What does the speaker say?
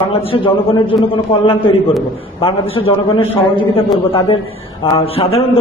বাংলাদেশের জনগণের জন্য কোনো কল্যাণ তৈরি করব, বাংলাদেশের জনগণের সহযোগিতা করব, তাদের সাধারণ।